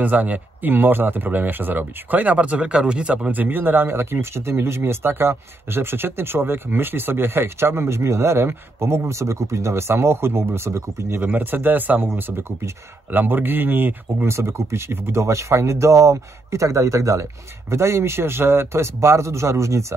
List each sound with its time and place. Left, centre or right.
0.0 s speech: right
3.3 s speech: right
11.1 s speech: right
14.3 s speech: right